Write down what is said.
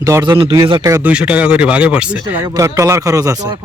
দর্জন 2000 টাকা, 200 টাকা করে ভাগে পড়ছে। তো টলার খরচ আছে।